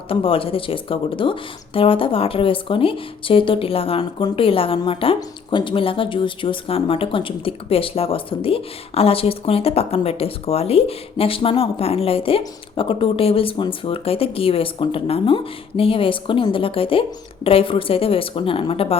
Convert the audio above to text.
మొత్తం బౌల్స్ అయితే చేసుకోకూడదు. తర్వాత వాటర్ వేసుకొని చేతితోటి ఇలాగ అనుకుంటూ ఇలాగనమాట కొంచెం ఇలాగ జ్యూస్గా అనమాట, కొంచెం థిక్ పేస్ట్ లాగా వస్తుంది. అలా చేసుకొని అయితే పక్కన పెట్టేసుకోవాలి. నెక్స్ట్ మనం ఒక ప్యాన్లో అయితే ఒక 2 టేబుల్ స్పూన్స్ వరకు అయితే గీ వేసుకుంటున్నాను. నెయ్యి వేసుకొని ఇందులోకి అయితే డ్రై ఫ్రూట్స్ అయితే వేసుకుంటున్నాను అనమాట.